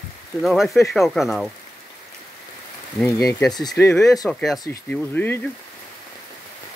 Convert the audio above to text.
Senão vai fechar o canal. Ninguém quer se inscrever, só quer assistir os vídeos.